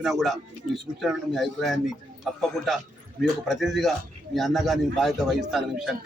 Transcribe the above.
కూడా మీ సూచనలను, మీ అభిప్రాయాన్ని తప్పకుండా మీ యొక్క ప్రతినిధిగా, మీ అన్నగా నేను బాధ్యత వహిస్తాననే విషయాన్ని.